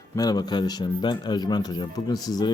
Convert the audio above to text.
Merhaba kardeşlerim, ben Ercüment Hoca. Bugün sizlere